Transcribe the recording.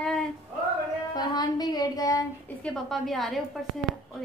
फरहान भी बैठ गया है, इसके पापा भी आ रहे हैं ऊपर से। और।